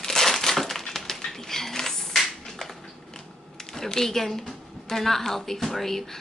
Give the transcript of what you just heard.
Because they're vegan, they're not healthy for you.